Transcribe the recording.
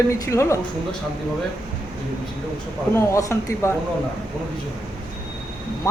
মিছিল হলো? খুব সুন্দর শান্তিভাবে এই মিছিলটা উৎসব পালন কোনো অশান্তি বা কোনো না, কোনো কিছু হয়নি।